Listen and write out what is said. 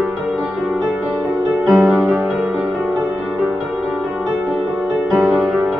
(no speech)